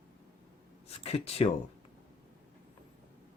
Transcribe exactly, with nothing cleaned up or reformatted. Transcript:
스케치업.